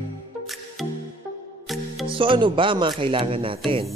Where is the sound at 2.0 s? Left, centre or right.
Centre.